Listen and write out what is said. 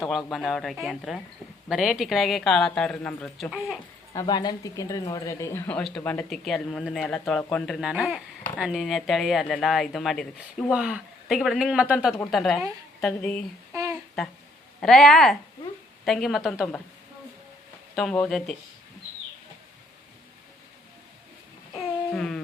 ತೊಗೊಳಕ್ ಬಂದಾಳ್ರಿ ಆಕಿ ಅಂತ. ಬರೇ ಟಿಕ್ಳ್ಯಾಗೆ ಕಾಳತ್ತಾಳ್ರಿ ನಮ್ಮ ರಚ್ಚು. ಆ ಬಾಂಡೆನ ತಿಕ್ಕಿನ್ರಿ ನೋಡ್ರಿ ಅಲ್ಲಿ, ಅಷ್ಟು ಬಾಂಡೆ ತಿಕ್ಕಿ ಅಲ್ಲಿ ಮುಂದೆ ಎಲ್ಲ ತೊಳ್ಕೊಂಡ್ರಿ ನಾನು. ನೀನು ಎತ್ತಳಿ ಅಲ್ಲೆಲ್ಲ ಇದು ಮಾಡಿರಿ. ಇವ್ವಾ, ತೆಗಿಬೇಡ, ನಿಂಗೆ ಮತ್ತೊಂದು ತಂದು ಕೊಡ್ತಾನ್ರೆ. ತೆಗ್ದಿ ತಾ ರಯ ತಂಗಿ, ಮತ್ತೊಂದು ತೊಂಬ ತೊಂಬ ಹೋಗೈತಿ. ಹ್ಞೂ.